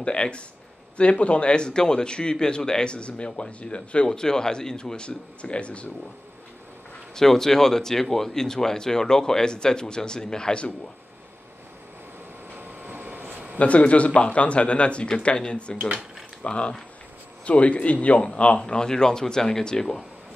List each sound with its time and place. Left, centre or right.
0.0 s a man's voice: left
7.2 s speech: centre
12.5 s vehicle: right
13.6 s a man's voice: left; by 20.1 s centre